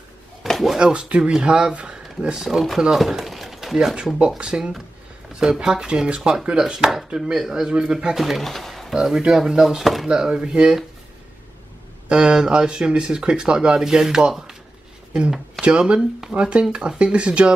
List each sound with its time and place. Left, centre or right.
0.5 s a sound: centre
0.7 s speech: centre
3.0 s pigeon: centre
3.9 s speech: centre
8.2 s speech: centre
9.3 s speech: centre
10.0 s speech: centre
12.1 s speech: centre
15.6 s speech: right
16.0 s speech: centre
16.3 s speech: right